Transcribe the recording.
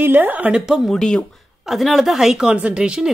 அனுப்ப முடியும். அதனால தான் ஹை கான்சன்ட்ரேஷன்.